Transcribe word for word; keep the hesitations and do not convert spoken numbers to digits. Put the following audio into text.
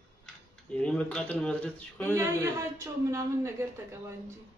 የኔ መቃጠል ማስደስትሽ ከሆነ እያየሃቸው ምናምን ነገር ተቀባ እንጂ።